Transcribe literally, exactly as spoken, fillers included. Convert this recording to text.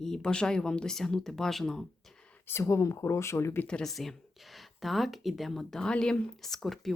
І бажаю вам досягнути бажаного. Всього вам хорошого, любі Терези. Так, ідемо далі. Скорпіон.